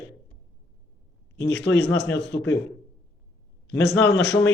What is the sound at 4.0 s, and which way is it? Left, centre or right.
Speech, left.